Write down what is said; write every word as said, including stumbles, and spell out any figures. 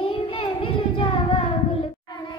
में मिल जावा गुल।